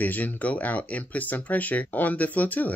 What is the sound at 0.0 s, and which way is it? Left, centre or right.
Speech, left.